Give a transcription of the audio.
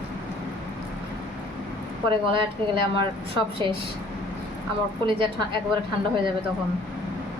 পরে গলায় আটকে গেলে আমার সব শেষ, আমার কলিজা একবারে ঠান্ডা হয়ে যাবে তখন।